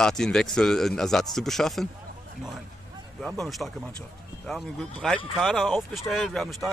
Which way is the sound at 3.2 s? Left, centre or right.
Centre.